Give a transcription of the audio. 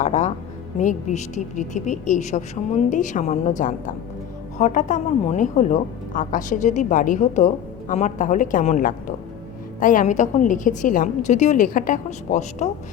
তারা, মেঘ, বৃষ্টি, পৃথিবী এইসব সম্বন্ধেই সামান্য জানতাম। হঠাৎ আমার মনে হলো, আকাশে যদি বাড়ি হতো আমার তাহলে কেমন লাগতো। তাই আমি তখন লিখেছিলাম, যদিও লেখাটা এখন স্পষ্ট।